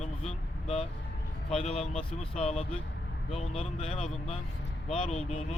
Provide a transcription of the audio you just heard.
Da faydalanmasını sağladık ve onların da en azından var olduğunu.